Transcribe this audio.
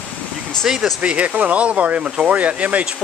You can see this vehicle and all of our inventory at MH4.